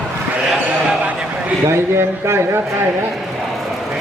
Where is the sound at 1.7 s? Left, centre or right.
Right.